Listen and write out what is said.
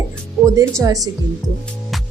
ওদের চয়েসে কিন্তু।